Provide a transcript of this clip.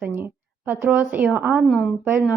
Петро з Іоанном пильно.